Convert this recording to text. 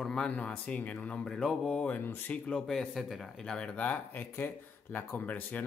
Transformarnos así en un hombre lobo, en un cíclope, etcétera. Y la verdad es que las conversiones